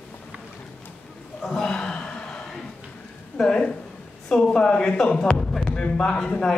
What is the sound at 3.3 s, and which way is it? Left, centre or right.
A man's voice, centre.